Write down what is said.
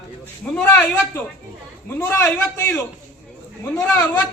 350, 355, 360.